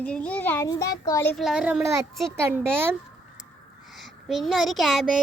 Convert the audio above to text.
ഇതിൽ രണ്ട് കോളിഫ്ലവർ നമ്മൾ വച്ചിട്ടുണ്ട്. പിന്നെ ഒരു ക്യാബേജ്.